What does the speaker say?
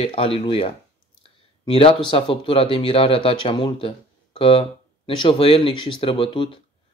Aliluia! Miratu s-a făptura de mirarea ta cea multă, că, neșovăielnic și străbătut,